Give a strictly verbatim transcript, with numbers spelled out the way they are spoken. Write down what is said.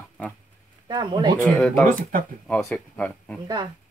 啊，得啊，唔好理我全部都食得嘅。哦，食係。嗯。唔得啊！